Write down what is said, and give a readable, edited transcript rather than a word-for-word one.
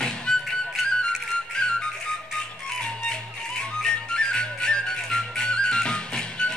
(no speech)